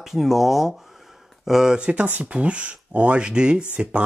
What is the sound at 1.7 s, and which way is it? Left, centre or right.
Speech, right.